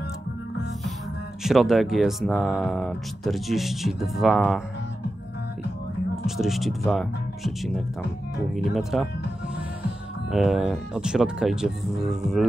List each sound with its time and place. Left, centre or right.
1.4 s speech: centre
6.2 s speech: centre